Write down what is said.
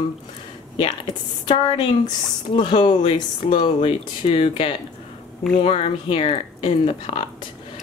Yeah, it's starting slowly, slowly to get warm here in the pot.